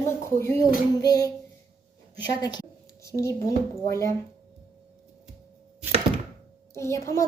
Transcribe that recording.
Koyuyorum ve bıçakla şimdi bunu böyle yapamadım.